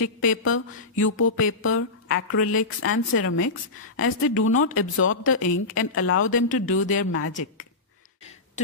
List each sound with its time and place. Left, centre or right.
0.3 s speech: left